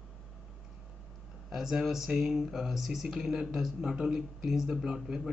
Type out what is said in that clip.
As I was saying, CCleaner does not only cleans the bloatware, but